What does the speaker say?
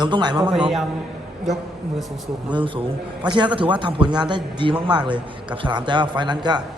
ริมตรงไหนมา ก็บ้างน้อง พยายามยกมือสูง เมืองสูงเพราะฉะนั้นก็ถือว่าทำผลงานได้ดีมากๆเลย กับฉลามแต่ว่าไฟต์นั้นก็